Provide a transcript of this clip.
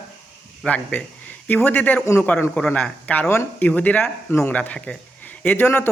রাখবে। ইহুদিদের অনুকরণ করো না, কারণ ইহুদিরা নোংরা থাকে। এজন্য।